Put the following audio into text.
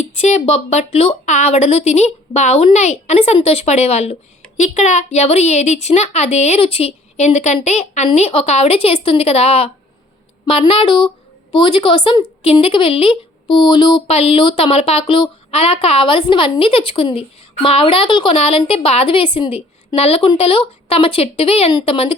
ఇచ్చే బొబ్బట్లు ఆవడలు తిని బాగున్నాయి అని సంతోషపడేవాళ్ళు. ఇక్కడ ఎవరు ఏది ఇచ్చినా అదే రుచి. ఎందుకంటే అన్నీ ఒక ఆవిడే చేస్తుంది కదా. మర్నాడు పూజ కోసం కిందకి వెళ్ళి పూలు, పళ్ళు, తమలపాకులు అలా కావాల్సినవన్నీ తెచ్చుకుంది. మామిడాకులు కొనాలంటే బాధ వేసింది. నల్లకుంటలో తమ చెట్టువే ఎంతమంది.